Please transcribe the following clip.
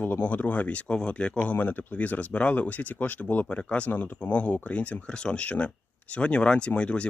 Мого друга військового, для якого ми на тепловізор збирали, усі ці кошти було переказано на допомогу українцям Херсонщини. Сьогодні вранці мої друзі.